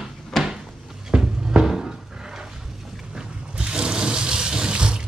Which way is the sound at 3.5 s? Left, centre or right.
Right.